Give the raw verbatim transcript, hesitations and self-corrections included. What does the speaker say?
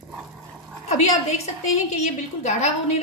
अभी आप देख सकते हैं कि ये बिल्कुल गाढ़ा होने।